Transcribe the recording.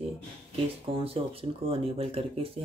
किस कौन से ऑप्शन को अनेबल करके इसे।